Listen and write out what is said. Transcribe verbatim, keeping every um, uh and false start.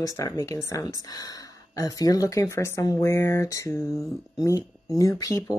Start making sense. If you're looking for somewhere to meet new people,